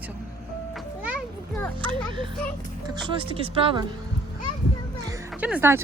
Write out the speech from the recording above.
Цього. Так що ось такі справи. Я не знаю.